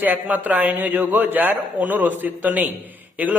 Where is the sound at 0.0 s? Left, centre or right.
Right.